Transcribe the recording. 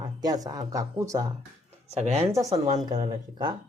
आत्याचा, काकूचा, सगळ्यांचा सन्मान करायला शिका.